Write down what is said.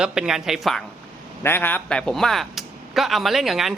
เป็นงานชายฝั่งนะครับ แต่ผมว่าก็เอามาเล่นกับงาน